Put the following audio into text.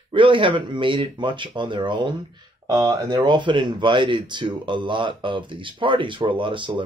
Really haven't made it much on their own. And they're often invited to a lot of these parties where a lot of celebrities.